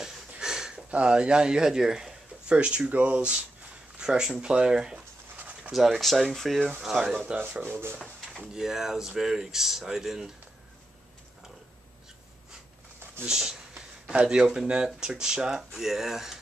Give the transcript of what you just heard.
Yianni, you had your first two goals, freshman player. Was that exciting for you? Talk about that for a little bit. Yeah, it was very exciting. Just had the open net, took the shot. Yeah.